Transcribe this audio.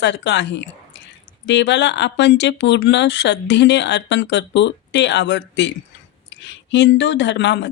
सारखं आहे. देवाला आपण जे पूर्ण श्रद्धेने अर्पण करतो ते आवडते. हिंदू धर्मामध्ये.